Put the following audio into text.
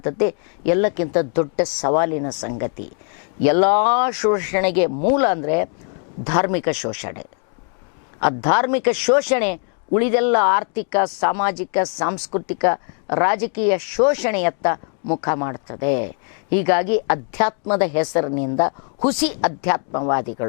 ಎಲ್ಲಕ್ಕಿಂತ ದೊಡ್ಡ ಸವಾಲಿನ ಸಂಗತಿ. ಎಲ್ಲ ಶೋಷಣೆಗೆ ಮೂಲ ಅಂದರೆ ಧಾರ್ಮಿಕ ಶೋಷಣೆ. ಆ ಧಾರ್ಮಿಕ ಶೋಷಣೆ ಉಳಿದೆಲ್ಲ ಆರ್ಥಿಕ, ಸಾಮಾಜಿಕ, ಸಾಂಸ್ಕೃತಿಕ, ರಾಜಕೀಯ ಶೋಷಣೆಯತ್ತ ಮುಖ ಮಾಡ್ತದೆ. ಹೀಗಾಗಿ ಅಧ್ಯಾತ್ಮದ ಹೆಸರಿನಿಂದ ಹುಸಿ ಅಧ್ಯಾತ್ಮವಾದಿಗಳು.